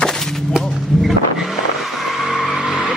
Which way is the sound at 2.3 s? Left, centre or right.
Centre.